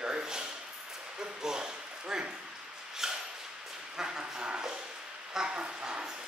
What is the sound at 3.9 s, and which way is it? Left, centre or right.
Speech, centre.